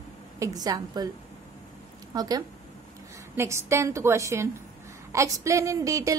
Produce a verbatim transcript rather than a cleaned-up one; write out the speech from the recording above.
Example. Okay, next tenth question. Explain in detail.